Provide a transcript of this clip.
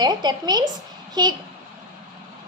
That means সেই।